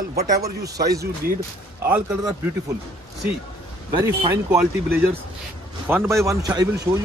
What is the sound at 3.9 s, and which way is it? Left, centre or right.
Speech, centre.